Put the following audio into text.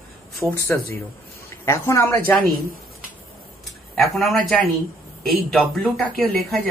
ফোর্সটা zero. এখন আমরা জানি এই ডব্লিউটাকে লেখা যায়।